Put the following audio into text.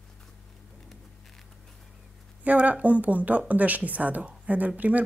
Y ahora un punto deslizado. En el primer